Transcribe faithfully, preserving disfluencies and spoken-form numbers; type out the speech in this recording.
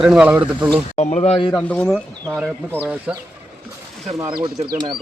വിളവെടുത്തിട്ടുള്ളൂ. നമ്മളിതാ ഈ രണ്ട് മൂന്ന് നാരകത്തിന് കുറേശ്ശെ ചെറുനാരങ്ങ പൊട്ടിച്ചെടുത്ത് നേരത്തെ.